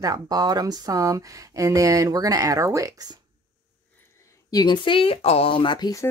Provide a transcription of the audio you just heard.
That bottom some, and then we're going to add our wicks. You can see all my pieces.